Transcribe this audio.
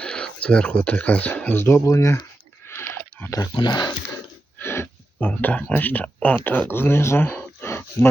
Зверху таке оздоблення. Отак воно. Отак, бачите, отак знизу.